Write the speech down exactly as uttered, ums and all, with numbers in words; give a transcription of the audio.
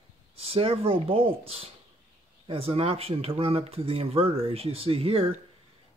Several bolts as an option to run up to the inverter. As you see here,